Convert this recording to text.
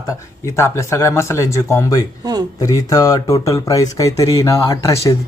आता इथं आपल्या सगळ्या मसाल्यांचे कॉम्बो आहे, तर इथं टोटल प्राइस काहीतरी ना 1800.